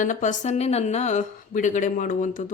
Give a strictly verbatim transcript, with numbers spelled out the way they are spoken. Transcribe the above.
ನನ್ನ ಪರ್ಸನ್ನೇ ನನ್ನ ಬಿಡುಗಡೆ ಮಾಡುವಂಥದ್ದು.